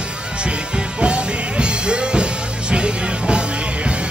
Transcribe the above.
Shake it for me, girl. Shake it for me.